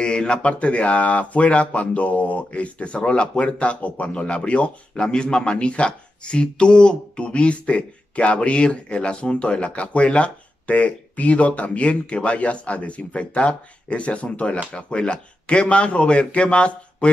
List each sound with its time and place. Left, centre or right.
0.0 s speech: left
4.9 s speech: left